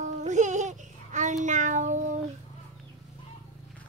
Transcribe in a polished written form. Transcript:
Oh no.